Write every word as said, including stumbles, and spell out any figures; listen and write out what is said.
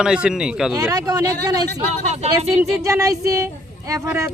জানাইছেন নি কারোরে? এর আগে অনেক জানাইছি, এসএমসি জানাইছি, এরপরে।